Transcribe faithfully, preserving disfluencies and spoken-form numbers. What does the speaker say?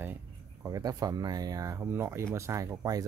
Đấy. Còn cái tác phẩm này hôm nọ Yêu Bonsai có quay.